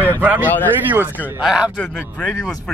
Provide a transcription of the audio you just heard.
Yeah, gravy was good. I have to admit, gravy was pretty.